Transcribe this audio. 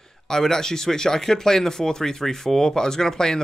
I would actually switch it. I could play in the 4-3-3-4, but I was going to play in the